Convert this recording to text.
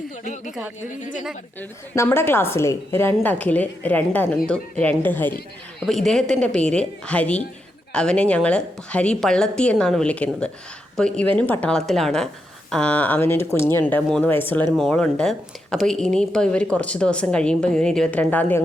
നമ്മുടെ ക്ലാസ്സിലെ രണ്ട് അഖിൽ, രണ്ട് അനന്തു, രണ്ട് ഹരി. അപ്പോൾ ഇദ്ദേഹത്തിന്റെ പേര് ഹരി. അവനെ ഞങ്ങൾ ഹരി പള്ളത്തി എന്നാണ് വിളിക്കുന്നത്. അപ്പോൾ ഇവനും പട്ടാളത്തിലാണ്. അവനൊരു കുഞ്ഞുണ്ട്, 3 വയസ്സുള്ളൊരു മോളുണ്ട്. അപ്പോൾ ഇനിയിപ്പോൾ ഇവർ കുറച്ച് ദിവസം കഴിയുമ്പോൾ ഇവൻ 22-ാം തീയതി.